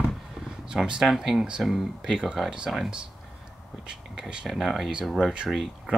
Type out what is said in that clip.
So I'm stamping some peacock eye designs, which, in case you don't know, I use a rotary